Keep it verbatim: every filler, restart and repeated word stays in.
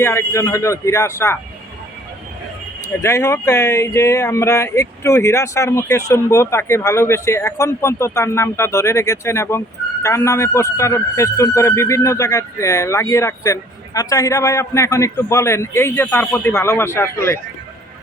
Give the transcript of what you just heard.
আরেকজন হলো হীরা শাহ। যাই হোক, এই যে আমরা একটু হীরা শাহর মুখে শুনবো, তাকে ভালোবেসে এখন পর্যন্ত তার নামটা ধরে রেখেছেন এবং তার নামে পোস্টার ফেস্টুন করে বিভিন্ন জায়গায় আহ, লাগিয়ে রাখছেন। আচ্ছা হীরা ভাই, আপনি এখন একটু বলেন, এই যে তার প্রতি ভালোবাসা আসলে।